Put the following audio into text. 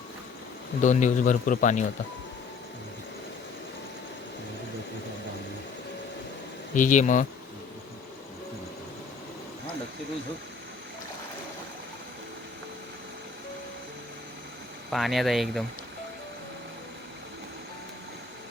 2 दिवस भरपूर पाणी होतं. ही घे मग. हा, लक्ष देऊ. पाण्यात आहे एकदम.